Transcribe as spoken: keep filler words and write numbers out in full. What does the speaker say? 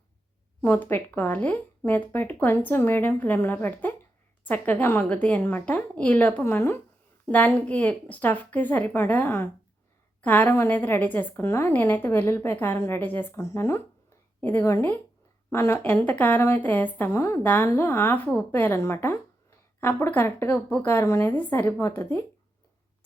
మూత పెట్టుకోవాలి. మూత పెట్టి కొంచెం మీడియం ఫ్లేమ్లో పెడితే చక్కగా మగ్గుతాయి అన్నమాట. ఈలోపు మనం దానికి స్టఫ్కి సరిపడా కారం అనేది రెడీ చేసుకుందాం. నేనైతే వెల్లుల్లిపాయ కారం రెడీ చేసుకుంటున్నాను. ఇదిగోండి, మనం ఎంత కారం అయితే వేస్తామో దానిలో హాఫ్ ఉప్పు వేయాలన్నమాట. అప్పుడు కరెక్ట్గా ఉప్పు కారం అనేది సరిపోతుంది.